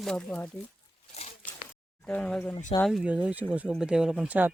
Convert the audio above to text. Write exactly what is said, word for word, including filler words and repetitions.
બાબા હાટી ત્રણ વાગ્યાનો ચા આવી ગયો, જોઈ શકો છો બધા ઓલા પણ ચા.